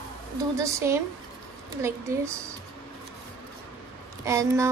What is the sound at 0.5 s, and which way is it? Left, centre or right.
Speech, centre.